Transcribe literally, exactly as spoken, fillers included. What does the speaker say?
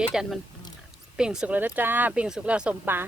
ยจันมัน ปิ้งสุกแล้วนะจ้าปิ้งสุกแล้วสมปลา